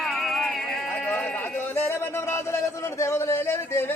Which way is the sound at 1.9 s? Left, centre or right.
Left.